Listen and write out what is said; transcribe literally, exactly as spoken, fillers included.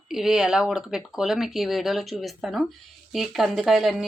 ఇవి ఎలా ఉడకబెట్టుకోవాలో మీకు ఈ వీడియోలో చూపిస్తాను. ఈ కందికాయలన్నీ.